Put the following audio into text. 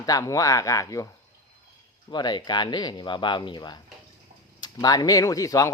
ตามหัวอากอากอยู่ ว่าได้การเด้นี่ว่าบ่าวมีว่า บานเมนูที่สอง